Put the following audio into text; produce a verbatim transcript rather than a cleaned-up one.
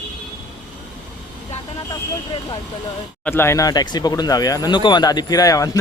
जाताना तसलो ड्रेस घालतलो. म्हटलं आहे ना, टॅक्सी पकडून जाऊया. नको म्हणता, आधी फिराया.